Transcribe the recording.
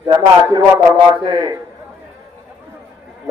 ज्यांना आशीर्वाद लाभला असे.